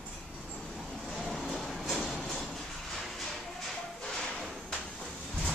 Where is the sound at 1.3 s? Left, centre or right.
Centre.